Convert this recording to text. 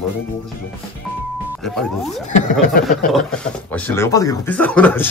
얼마 정도 하시죠? 네, 빨리 넣어주세요. 아씨, 레오파드 개코 비싸구나.